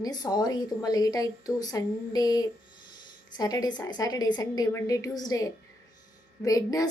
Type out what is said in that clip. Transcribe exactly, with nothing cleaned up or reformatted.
ಸಾರಿ, ತುಂಬ late ಆಯಿತು. Sunday, Saturday Saturday Sunday, Monday, Tuesday, Wednesday.